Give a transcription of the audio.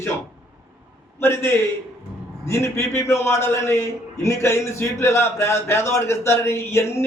విషయం. మరి దీన్ని పీపీపీ మోడల్ అని ఇన్ని సీట్లు ఇలా పేదవాడికి ఇస్తారని ఇవన్నీ.